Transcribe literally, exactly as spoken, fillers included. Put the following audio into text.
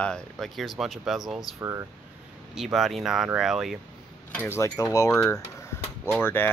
Uh, like here's a bunch of bezels for E-body non-rally. Here's like the lower lower dash.